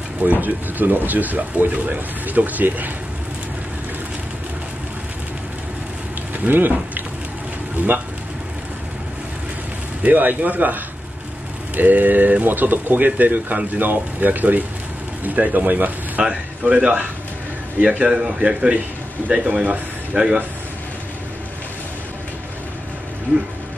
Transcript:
こういう普通のジュースが多いでございます。一口。うん、うまっ。では行きますか。もうちょっと焦げてる感じの焼き鳥いきたいと思います。はい、それでは焼きたての焼き鳥いきたいと思います。いただきます。うん。